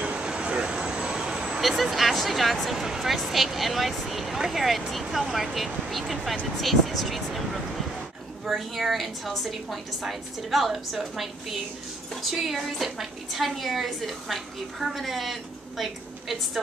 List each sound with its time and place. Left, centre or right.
0.0 s vehicle: centre
1.6 s speech: centre